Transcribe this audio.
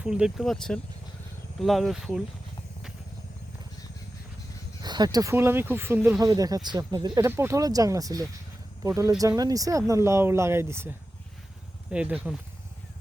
ফুল দেখতে পাচ্ছেন, লাউয়ের ফুল। একটা ফুল আমি খুব সুন্দরভাবে দেখাচ্ছি আপনাদের। এটা পটলের জাংলা ছিল, পটলের জাংলা নিচে আপনার লাউ লাগাই দিছে। এই দেখুন।